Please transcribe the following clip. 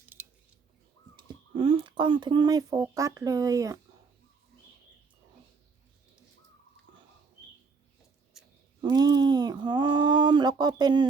กล้องถึงไม่โฟกัสเลยอ่ะ นี่หอมแล้วก็เป็น